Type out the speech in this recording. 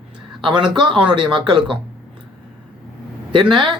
அவனுக்கும் அவனுடைய மக்களுக்கும். என்ன?